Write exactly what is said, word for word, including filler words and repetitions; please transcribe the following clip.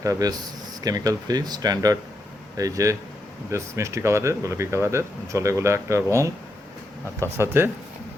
এটা বেশ chemical free standard, এই যে বেশ মিষ্টি কালারের, গোলাপি কালারের জলে গোলা একটা রং, আর তার সাথে।